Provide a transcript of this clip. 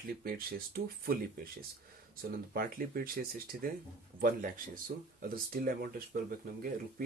Paid shares to fully paid shares. So ನಂದು partly paid shares ಎಷ್ಟಿದೆ? 1 lac shares. ಅದ್ರ still amount ಎಷ್ಟು ಬರ್ಬೇಕು ನಮಗೆ? ರುಪಿ.